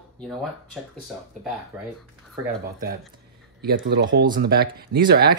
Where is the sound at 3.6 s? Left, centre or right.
Right.